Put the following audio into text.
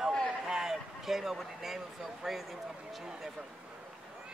Had came up with the name, it was so crazy, it was gonna be Jews at first.